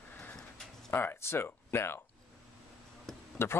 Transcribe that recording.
Alright, so now the